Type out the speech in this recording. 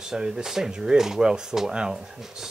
So this seems really well thought out.